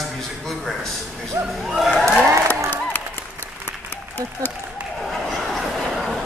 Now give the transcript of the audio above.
Music, bluegrass music. Yeah.